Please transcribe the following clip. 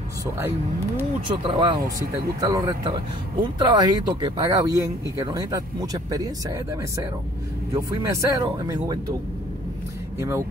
So, hay mucho trabajo. Si te gustan los restaurantes, un trabajito que paga bien y que no necesita mucha experiencia es de mesero. Yo fui mesero en mi juventud y me